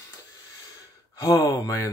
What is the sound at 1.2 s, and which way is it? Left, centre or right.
Speech, left.